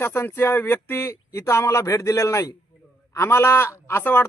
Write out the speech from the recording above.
प्रशासनच्या व्यक्ती इथं आम्हाला भेट दिलेला नाही. आम्हाला असं वाटतं.